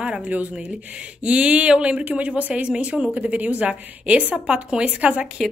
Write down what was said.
Maravilhoso nele. E eu lembro que uma de vocês mencionou que eu deveria usar esse sapato com esse casaqueto.